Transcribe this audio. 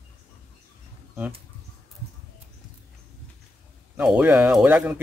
Ừ. Nó ủi đất.